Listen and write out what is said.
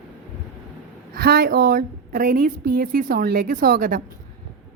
Hi all, Reni's PSC സോണിലേക്ക് സ്വാഗതം.